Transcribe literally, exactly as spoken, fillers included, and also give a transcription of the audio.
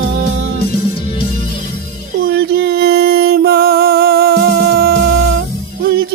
울지 마. 울지.